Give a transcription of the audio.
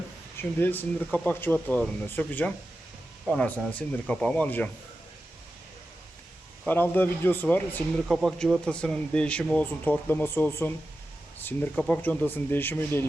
Şimdi silindir kapak cıvatalarını sökeceğim. Ondan sonra silindir kapağımı alacağım. Kanalda videosu var. Silindir kapak cıvatasının değişimi olsun, torklaması olsun, silindir kapak contasının değişimi ile ilgili.